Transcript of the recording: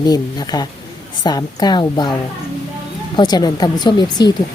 น้นๆ นะคะ 39 เบา เพราะฉะนั้นท่านผู้ชม FC ทุก